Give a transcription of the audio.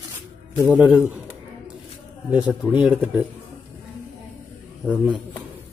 ഇതുപോലൊരു ലേശം തുണിയെടുത്തിട്ട് അതൊന്ന്.